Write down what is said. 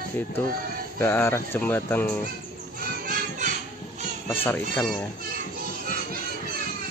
Itu ke arah jembatan pasar ikan ya.